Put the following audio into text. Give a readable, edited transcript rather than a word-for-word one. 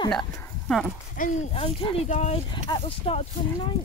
No. Oh. And until he died at the start of 2019.